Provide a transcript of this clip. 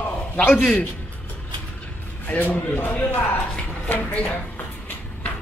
ଯାଉଛି। ଖାଇବାକୁ।